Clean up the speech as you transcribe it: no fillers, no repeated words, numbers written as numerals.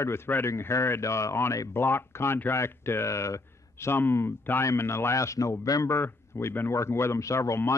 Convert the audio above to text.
With Frederick and Harrod on a block contract sometime in the last November. We've been working with them several months.